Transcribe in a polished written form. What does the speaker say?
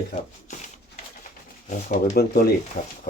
ครับ เอาเข้าไปเบิ่งตัวเลขครับ